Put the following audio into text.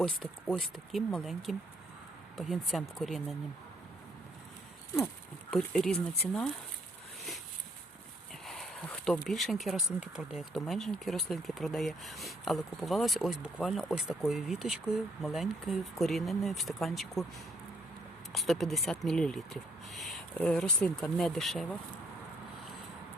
Ось таким маленьким пагінцем вкоріненим. Ну, різна ціна. Хто більшенькі рослинки продає, хто меншенькі рослинки продає. Але купувалась ось буквально ось такою віточкою, маленькою, вкоріненою в стаканчику 150 мл. Рослинка не дешева.